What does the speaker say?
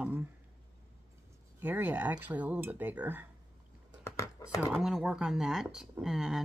area actually a little bit bigger. So I'm going to work on that, and